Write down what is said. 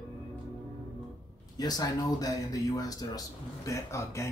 Yes, I know that in the US there are gang.